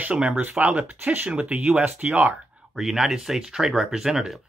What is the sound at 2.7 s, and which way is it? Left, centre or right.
Speech, centre.